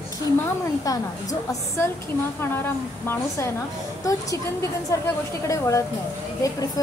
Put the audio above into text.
खिमा म्हणताना जो अस्सल खिमा खाणारा माणूस आहे ना, तो चिकन बिकनसारख्या गोष्टीकडे वळत नाही. They prefer.